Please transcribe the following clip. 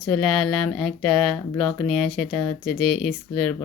চলে এলাম একটা ব্লগ নিয়ে, সেটা হচ্ছে যে স্কুলের।